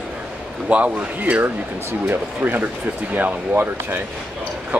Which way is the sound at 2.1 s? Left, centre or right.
Right.